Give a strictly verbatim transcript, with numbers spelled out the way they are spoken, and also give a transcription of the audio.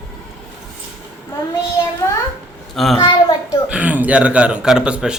Mummy ఏమో ఆ, కారమట్టు. ఎర్రకారం, Kadapa special.